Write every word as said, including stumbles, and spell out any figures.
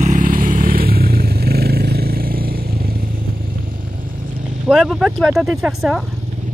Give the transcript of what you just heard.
Voilà papa qui va tenter de faire ça.